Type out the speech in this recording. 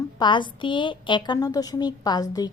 5 দিয়ে 51.52।